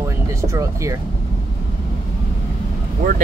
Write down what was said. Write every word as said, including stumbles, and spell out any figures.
In this truck here. We're